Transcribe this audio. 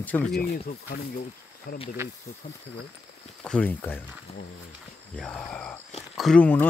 처음이죠. 통영에서 가는 게 사람들이 어디서 산책을? 그러니까요. 야, 그러면은.